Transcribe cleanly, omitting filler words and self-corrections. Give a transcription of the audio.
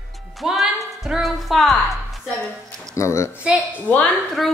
1 through 5. 7. No, bad. 6. 1 through